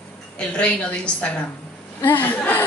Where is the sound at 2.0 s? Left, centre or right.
Left.